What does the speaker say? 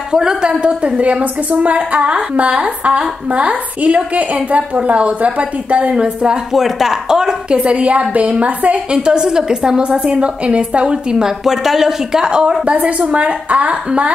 Por lo tanto, tendríamos que sumar A más A más y lo que entra por la otra patita de nuestra puerta OR, que sería B más C. Entonces lo que estamos haciendo en esta última puerta lógica OR va a ser sumar A más.